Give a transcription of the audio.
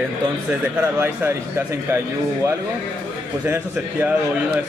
Entonces dejar a Raiza y si te hacen Kaiju o algo, pues en eso seteado y uno de